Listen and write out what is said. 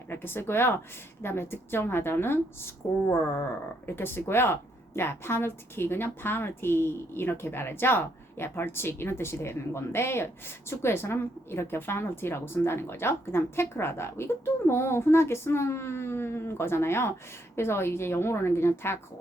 이렇게 쓰고요. 그 다음에 득점하다는 score 이렇게 쓰고요. 야, 페널티킥 그냥 penalty 이렇게 말하죠. 야, 벌칙 이런 뜻이 되는 건데 축구에서는 이렇게 penalty라고 쓴다는 거죠. 그 다음 태클하다. 이것도 뭐 흔하게 쓰는 거잖아요. 그래서 이제 영어로는 그냥 tackle.